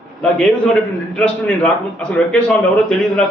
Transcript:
నాకు ఏ విధమైనటువంటి ఇంట్రెస్ట్ నేను రాకముందు అసలు వెంకయ్య స్వామి ఎవరో తెలియదు నాకు.